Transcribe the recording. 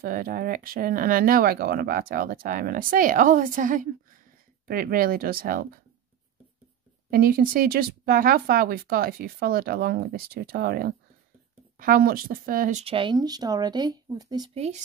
Fur direction, and I know I go on about it all the time and I say it all the time, but it really does help. And you can see just by how far we've got, if you followed along with this tutorial, how much the fur has changed already with this piece.